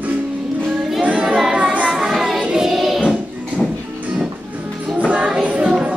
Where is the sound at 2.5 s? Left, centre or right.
Centre.